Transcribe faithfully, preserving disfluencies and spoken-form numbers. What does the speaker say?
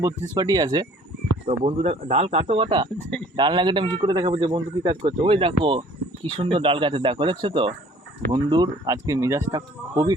বত্রিশ পাটি আছে। তো বন্ধু ডাল কাটো কাটা, ডাল না কেটে আমি কী করে দেখাবো যে বন্ধু কী কাজ করছে। ওই দেখো কি সুন্দর ডাল কাটে, দেখো দেখছো তো বন্ধুর আজকে মেজাজটা খুবই।